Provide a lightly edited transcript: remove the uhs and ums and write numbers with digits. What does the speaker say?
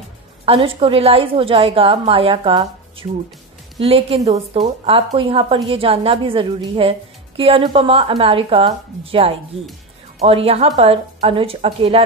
अनुज को रियलाइज हो जाएगा माया का झूठ। लेकिन दोस्तों, आपको यहाँ पर यह जानना भी जरूरी है कि अनुपमा अमेरिका जाएगी और यहाँ पर अनुज अकेला।